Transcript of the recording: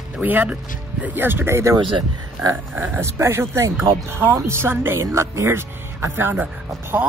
We had yesterday there was a special thing called Palm Sunday, and look, I found a palm.